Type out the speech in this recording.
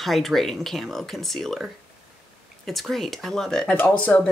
Hydrating Camo Concealer. It's great. I love it. I've also been